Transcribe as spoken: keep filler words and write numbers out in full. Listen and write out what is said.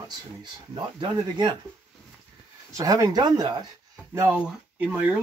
And he's not done it again. So having done that, now in my early